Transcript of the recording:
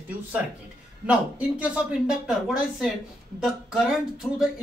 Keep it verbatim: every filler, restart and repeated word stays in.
Circuit. Now, in case of inductor, what I said, the current through the